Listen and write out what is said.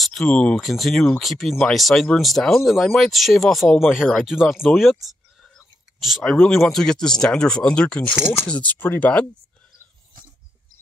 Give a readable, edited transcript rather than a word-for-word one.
To continue keeping my sideburns down, and I might shave off all my hair. I do not know yet. I really want to get this dandruff under control because it's pretty bad.